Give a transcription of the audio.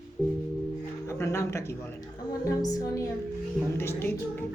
আপনার নামটা কি বলেন? আমার নাম সোনিয়া। Home district?